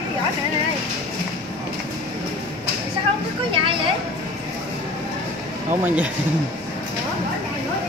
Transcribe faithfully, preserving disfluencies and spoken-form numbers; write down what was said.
Giỏi mẹ này. Sao không có, có dài vậy? Không mang dài.